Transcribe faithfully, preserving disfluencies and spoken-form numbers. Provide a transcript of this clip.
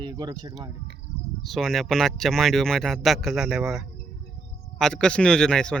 गोरक्षेट मागणे. सोन्या पण आजच्या मांडवी मैदानात दाखल झालाय बघा. आज कसं नियोजन आहे सोन्या?